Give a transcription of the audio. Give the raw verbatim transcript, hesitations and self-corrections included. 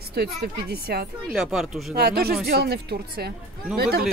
Стоит сто пятьдесят. Леопард уже давно А, тоже носит. Сделанный в Турции. Но это Ну, выглядит.